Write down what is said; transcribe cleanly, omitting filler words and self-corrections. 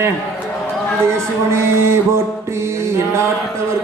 சிவனே போற்றி. எந்நாட்டவர்.